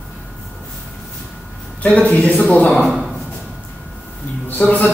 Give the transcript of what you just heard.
这个体积是多少嘛？是不是？